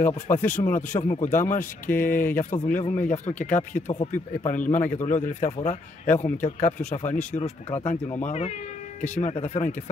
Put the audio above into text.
Θα προσπαθήσουμε να τους έχουμε κοντά μας και γι' αυτό δουλεύουμε, γι' αυτό και κάποιοι, το έχω πει επανειλημμένα και το λέω τελευταία φορά, έχουμε και κάποιους αφανείς ήρωες που κρατάνε την ομάδα και σήμερα καταφέραν και